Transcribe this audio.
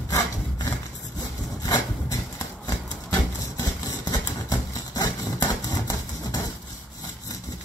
(no speech)